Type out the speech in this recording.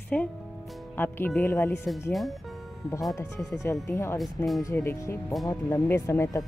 से आपकी बेल वाली सब्जियां बहुत अच्छे से चलती हैं और इसने मुझे देखिए बहुत लंबे समय तक।